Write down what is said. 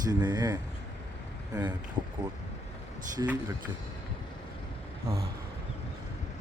내에 벚꽃이 이렇게.